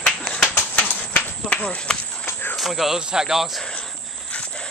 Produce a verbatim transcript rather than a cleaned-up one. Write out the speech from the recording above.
So close. Oh my god, those attack dogs.